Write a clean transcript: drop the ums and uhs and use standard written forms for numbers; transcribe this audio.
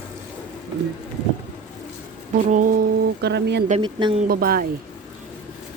Puro karamihan damit ng babae.